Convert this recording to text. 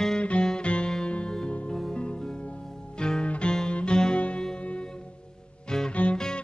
(no speech)